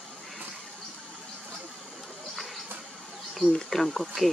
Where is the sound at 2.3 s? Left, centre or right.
Centre.